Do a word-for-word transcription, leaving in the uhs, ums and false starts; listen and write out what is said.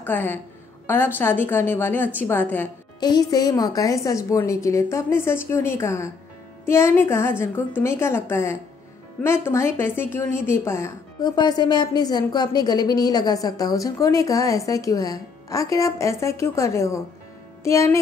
का है और आप शादी करने वाले, अच्छी बात है, यही सही मौका है सच बोलने के लिए, तो आपने सच क्यों नहीं कहा? तियांग ने कहा, जंगकुक तुम्हें क्या लगता है मैं तुम्हारे पैसे क्यों नहीं दे पाया? ऊपर से मैं अपनी सन को अपने गले भी नहीं लगा सकता हूँ। जंगकुक ने कहा, ऐसा क्यों है, आखिर आप ऐसा क्यों कर रहे हो? तियांग ने।